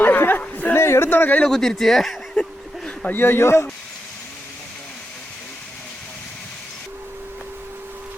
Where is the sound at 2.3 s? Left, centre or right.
Centre.